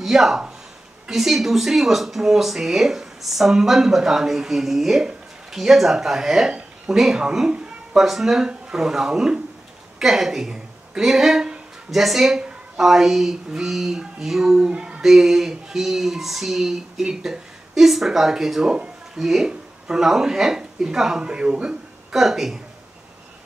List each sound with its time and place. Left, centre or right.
0.0 s a woman's voice: centre
12.4 s a sound: centre
12.8 s speech: centre
15.0 s speech: centre
22.1 s speech: centre